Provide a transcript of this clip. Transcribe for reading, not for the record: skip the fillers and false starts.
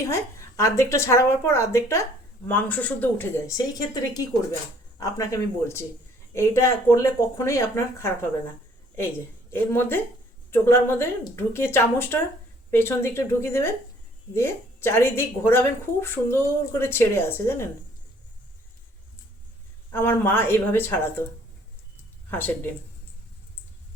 হয়, অর্ধেকটা ছাড়াবার পর অর্ধেকটা মাংস শুদ্ধ উঠে যায়। সেই ক্ষেত্রে কি করবেন আপনাকে আমি বলছি, এইটা করলে কখনোই আপনার খারাপ হবে না। এই যে এর মধ্যে চোকলার মধ্যে ঢুকিয়ে চামচটা পেছন দিকটা ঢুকিয়ে দেবেন, দিয়ে চারিদিক ঘোরাবেন, খুব সুন্দর করে ছেড়ে আসে জানেন। আমার মা এইভাবে ছাড়াতো হাঁসের ডিম।